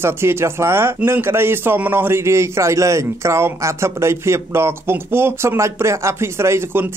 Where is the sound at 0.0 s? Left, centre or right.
Right.